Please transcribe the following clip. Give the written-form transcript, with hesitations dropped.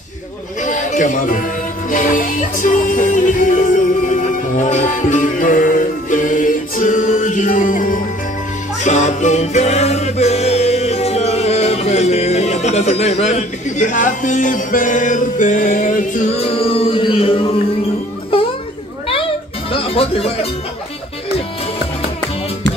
Qué amable. Happy birthday to you. Happy birthday to Evelyn. I think that's her name, right? Happy birthday to you. Nah, fucking way.